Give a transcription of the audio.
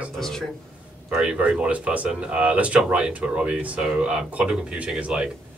That's true. Very, very modest person. Let's jump right into it, Robbie. So quantum computing is like